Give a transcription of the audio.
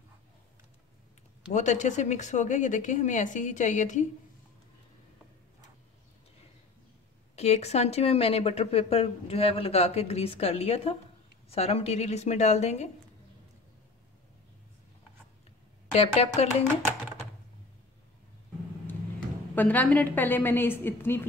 बहुत अच्छे से मिक्स हो गया। ये देखिए, हमें ऐसी ही चाहिए थी। केक सांचे में मैंने बटर पेपर जो है वो लगा के ग्रीस कर लिया था। सारा मटेरियल इसमें डाल देंगे, टैप टैप कर लेंगे। 15 मिनट पहले मैंने इस इतनी।